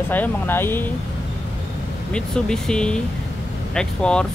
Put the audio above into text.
Saya mengenai Mitsubishi Xforce.